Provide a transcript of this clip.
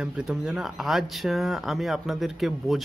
প্রীতম জানা। আজ আমি আপনাদেরকে বোঝ।